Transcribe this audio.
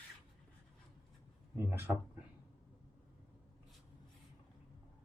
นี่นะครับ